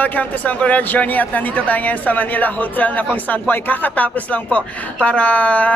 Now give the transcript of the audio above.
Welcome to Sample Red Journey at nandito tayo ngayon sa Manila Hotel na kung saan po ay kakatapos lang po para